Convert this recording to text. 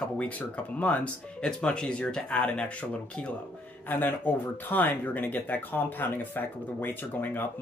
Couple weeks or a couple months, it's much easier to add an extra little kilo. And then over time, you're going to get that compounding effect where the weights are going up.